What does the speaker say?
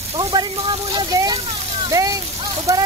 Pahubarin mo nga muna, Beng. Beng, hubaran.